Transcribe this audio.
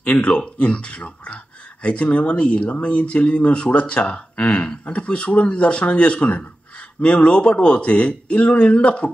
ఇంట్లో. ఇంటి లోపల. అయితే మేమన్నా ఎల్లమ్మ ఏం తెలియదు, మేము చూడొచ్చా అంటే పోయి చూడండి, దర్శనం చేసుకున్నాను. మేము లోపల పోతే ఇల్లు నిండా.